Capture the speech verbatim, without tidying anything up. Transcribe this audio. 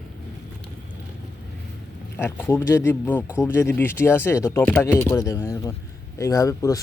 আর খুব যদি খুব যদি বৃষ্টি আসে তো টবটাকে এ করে দেবেন, এরকম এইভাবে পুরো।